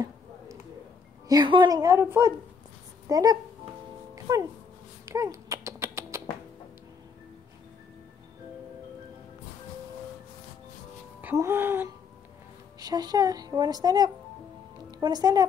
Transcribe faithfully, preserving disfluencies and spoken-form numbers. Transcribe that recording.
You're running out of food. Stand up. Come on. Come on. Come on. Shasha, you wanna stand up? You wanna stand up?